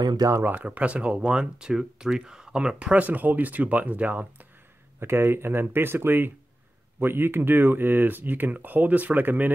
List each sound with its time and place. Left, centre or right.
0.4 s speech: right
0.7 s speech: right
5.0 s speech: right